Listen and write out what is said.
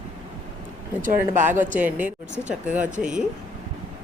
చూడండి, బాగా వచ్చాయండి రూట్స్, చక్కగా వచ్చాయి.